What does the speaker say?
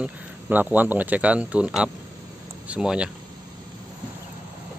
Melakukan pengecekan tune up semuanya.